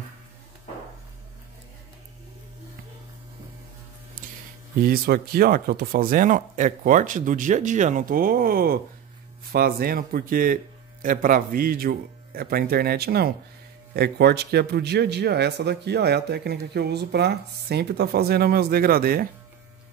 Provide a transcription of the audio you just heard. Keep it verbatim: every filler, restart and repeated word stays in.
E isso aqui, ó, que eu tô fazendo é corte do dia a dia. Não tô fazendo porque é pra vídeo, é pra internet, não. É corte que é pro dia a dia. Essa daqui, ó, é a técnica que eu uso pra sempre tá fazendo meus degradê.